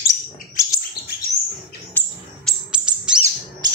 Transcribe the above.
(no speech)